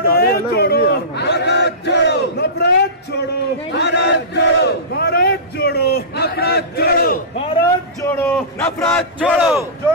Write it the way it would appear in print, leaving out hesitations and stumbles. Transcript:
जोड़ो, भारत जोड़ो, नफरत छोड़ो, भारत जोड़ो, भारत जोड़ो, नफरत छोड़ो, भारत जोड़ो, नफरत छोड़ो।